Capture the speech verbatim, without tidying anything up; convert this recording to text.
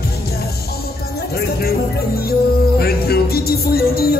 Thank you. Thank you. Beautiful lady.